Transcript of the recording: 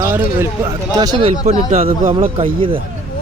വലിപ്പം അത്യാവശ്യം വലിപ്പം കിട്ടുക. അതിപ്പോൾ നമ്മളെ കയ്യത്.